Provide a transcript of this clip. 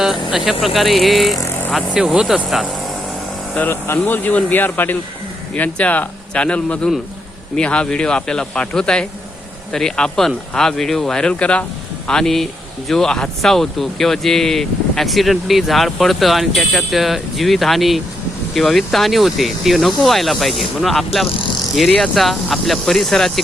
अशा प्रकारे हे हादसे होत असतात. तर अनमोल जीवन BR Patil यांच्या चॅनलमधून मी हा व्हिडिओ आपल्याला पाठवत आहे. तरी आपण हा व्हिडिओ व्हायरल करा आणि जो हादसा होतो किंवा जे ॲक्सिडेंटली झाड पडतं आणि त्याच्यात जीवितहानी किंवा वित्तहानी होते, ती नको व्हायला पाहिजे. म्हणून आपल्या एरियाचा, आपल्या परिसराची.